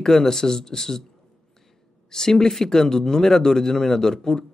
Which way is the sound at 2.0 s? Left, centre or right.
Centre.